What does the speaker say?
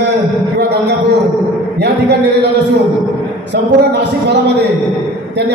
किंवा गंगापूर या ठिकाणी नेलेला नसून संपूर्ण नाशिक शहरामध्ये त्यांनी.